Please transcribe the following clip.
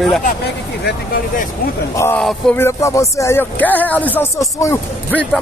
Dá pé que quiser, tem que valer 10 conto. Ó, família, pra você aí, ó, quer realizar o seu sonho, vem pra